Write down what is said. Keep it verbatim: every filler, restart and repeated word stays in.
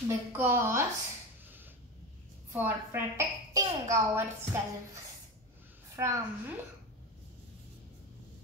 Because for protecting ourselves from.